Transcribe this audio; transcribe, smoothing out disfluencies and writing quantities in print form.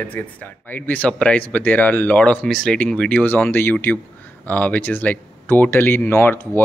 Let's get started. Might be surprised, but there are a lot of misleading videos on the YouTube, which is like totally not